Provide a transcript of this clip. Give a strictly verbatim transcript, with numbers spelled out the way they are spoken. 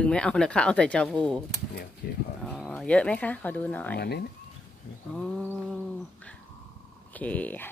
ไม่เอานะคะ เอาแต่ชาพู เนี่ยโอเคพอ อ๋อ เยอะไหมคะ ขอดูหน่อย ประมาณนี้ อ๋อโอเค